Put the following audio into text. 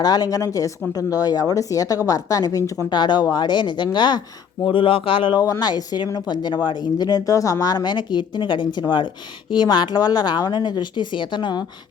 గాఢాలింగనం చేసుకుంటుందో, ఎవడు సీతకు భర్త అనిపించుకుంటాడో వాడే నిజంగా మూడు లోకాలలో ఉన్న ఐశ్వర్యమును పొందినవాడు, ఇంద్రునితో సమానమైన కీర్తిని గడించినవాడు. ఈ మాటల వల్ల రావణుని దృష్టి సీతను